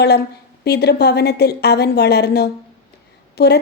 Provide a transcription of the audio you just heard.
പിതൃഭവനത്തിൽ അവൻ വളർന്നു.